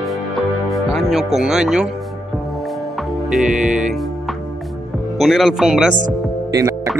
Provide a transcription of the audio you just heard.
Año con año poner alfombras en la.